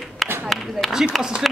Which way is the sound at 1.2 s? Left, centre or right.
Centre.